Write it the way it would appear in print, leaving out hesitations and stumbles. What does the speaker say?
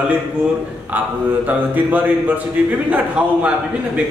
ललितपुर, तपाईँको त्रिभुवन युनिभर्सिटी, विभिन्न ठाउँमा विभिन्न।